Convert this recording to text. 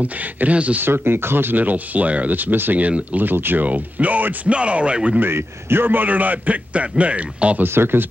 It has a certain continental flair that's missing in Little Joe. No, it's not all right with me. Your mother and I picked that name. Off a circus.